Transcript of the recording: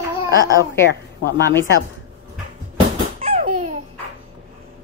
Uh-oh, here. Want mommy's help?